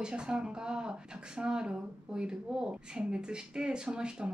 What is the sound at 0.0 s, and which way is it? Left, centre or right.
Speech, centre.